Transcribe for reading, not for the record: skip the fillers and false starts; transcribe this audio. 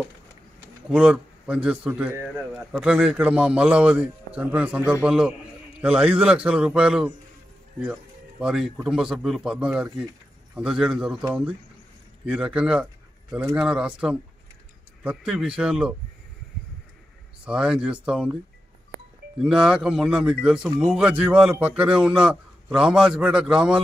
Cooler పనిచేస్తుంటే, అట్లనే ఇక్కడ మా మల్లావతి చనిపోయిన సందర్భంలో ఇలా 5 లక్షల రూపాయలు వారి కుటుంబ సభ్యులు పద్మ గారికి అందజేయడం జరుగుతూ ఉంది. ఈ రకంగా తెలంగాణ రాష్ట్రం ప్రతి విషయంలో సహాయం చేస్తూ ఉంది. నిన్నాక మొన్న మీకు తెలుసు, మూగ జీవాలు పక్కనే ఉన్న రామాజీపేట గ్రామాల్లో.